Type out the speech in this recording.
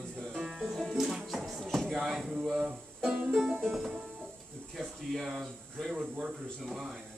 Was the guy who kept the railroad workers in line.